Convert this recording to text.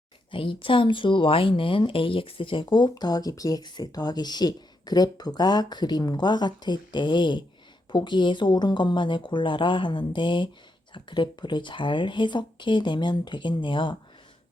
2차 함수 y는 ax제곱 더하기 bx 더하기 c 그래프가 그림과 같을 때 보기에서 옳은 것만을 골라라 하는데, 자, 그래프를 잘 해석해내면 되겠네요.